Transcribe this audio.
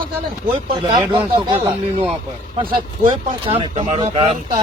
ચાલે ને. કોઈ પણ કામ એટલે એડવાન્સ તો કોઈ કરતા પહેલા કંપની નો આપે. પણ સાહેબ, કોઈ પણ કામ તમારું કામ કરતા.